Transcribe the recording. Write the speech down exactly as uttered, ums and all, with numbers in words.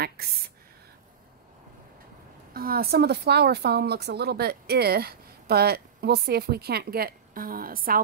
Uh, some of the flower foam looks a little bit eh, but we'll see if we can't get uh, salvage.